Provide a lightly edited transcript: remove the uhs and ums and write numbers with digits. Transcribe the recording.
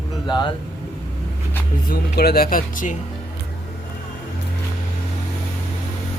পুরো লাল, জুম করে দেখাচ্ছি।